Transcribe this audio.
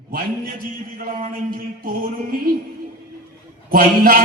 വന്യജീവികളാണെങ്കിൽ പോലും കൊല്ലാൻ.